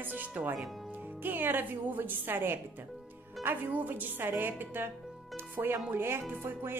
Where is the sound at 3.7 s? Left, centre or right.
Right.